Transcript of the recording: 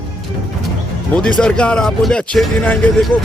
मोदी सरकार, आप बोले अच्छे दिन आएंगे, देखो।